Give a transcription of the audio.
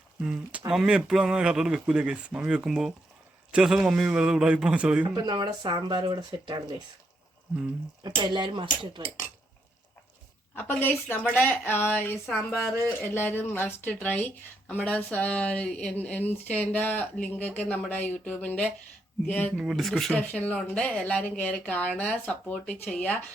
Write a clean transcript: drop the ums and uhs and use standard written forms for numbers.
Mummy എപ്പോഴും അങ്ങനെ കറക്റ്റായിട്ട് വെക്കൂലേ ഗൈസ്. മമ്മി വെക്കുമ്പോൾ ചില സ്ഥലത്ത് മമ്മി വെറുതെ ഉടായിപ്പോണ പറയും. അപ്പം നമ്മുടെ സാമ്പാർ ഇവിടെ സെറ്റാണ് ഗൈസ്. അപ്പം എല്ലാവരും മസ്റ്റ് ട്രൈ. അപ്പം ഗൈസ്, നമ്മുടെ ഈ സാമ്പാർ എല്ലാവരും മസ്റ്റ് ട്രൈ. നമ്മുടെ ഇൻസ്റ്റേന്റെ ലിങ്കൊക്കെ നമ്മുടെ യൂട്യൂബിന്റെ ഡിസ്ക്രിപ്ഷനിലുണ്ട്. എല്ലാവരും കയറി കാണുക, സപ്പോർട്ട് ചെയ്യുക.